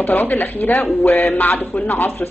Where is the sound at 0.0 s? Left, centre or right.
Left.